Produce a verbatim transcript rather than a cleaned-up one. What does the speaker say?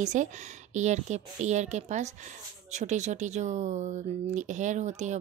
इसे ईयर के ईयर के पास छोटी छोटी जो हेयर होती है।